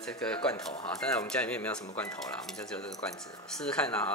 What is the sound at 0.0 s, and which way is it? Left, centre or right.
Speech, centre.